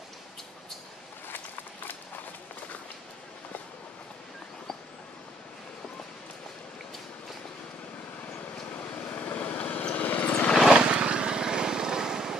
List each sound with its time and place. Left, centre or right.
8.9 s vehicle: left
10.7 s vehicle: right